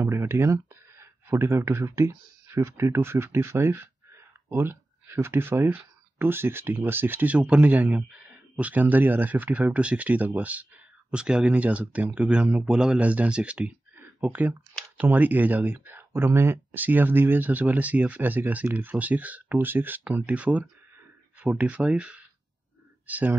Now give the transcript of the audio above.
पड़ेगा, ठीक है ना। 45 to 50, 50 to 55 और 55 to 60। बस 60 से ऊपर नहीं जाएंगे हम, उसके अंदर ही आ रहा है 55 to 60 तक, बस उसके आगे नहीं जा सकते हम, क्योंकि हमने बोला हुआ less than 60। Okay, तो हमारी एज आ गई और हमें CF दी हुई है। सबसे पहले CF ऐसे कैसे लिख लो, 6 2 6 24 45 7।